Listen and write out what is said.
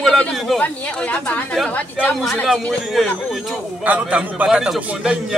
Ano tamupata.